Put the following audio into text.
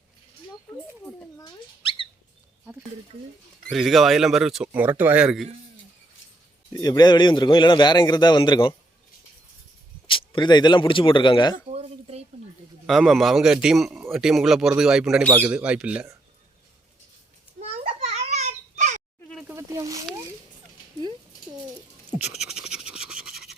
அது இருக்கு. இதுக்கா வாயெல்லாம் பாரு, முரட்டு வாயா இருக்குது. எப்படியாவது வெளியே வந்திருக்கும், இல்லைன்னா வேற எங்கிறதா வந்திருக்கோம். புரியுதா? இதெல்லாம் பிடிச்சி போட்டிருக்காங்க. போறதுக்கு ட்ரை பண்ணிட்டு இருக்குது. ஆமாம், அவங்க டீமுக்குள்ளே போகிறதுக்கு வாய்ப்பு உண்டானி பார்க்குது, வாய்ப்பு இல்லை. கிடக்கு பத்தியா?